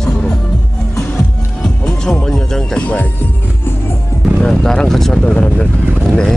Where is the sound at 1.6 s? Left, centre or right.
Centre.